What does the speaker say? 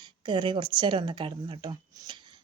കയറി കുറച്ച് നേരം ഒന്ന് കിടന്നു കേട്ടോ.